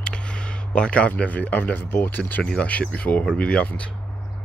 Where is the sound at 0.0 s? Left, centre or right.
Centre.